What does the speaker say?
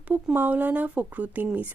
অধ্যাপক মাওলানা ফখরুদ্দীন।